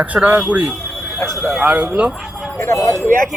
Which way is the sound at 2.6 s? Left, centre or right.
Left.